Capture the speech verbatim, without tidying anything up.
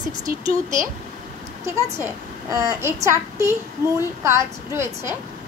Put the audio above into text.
Sixty টুতে, ঠিক আছে? এর চারটি মূল কাজ রয়েছে।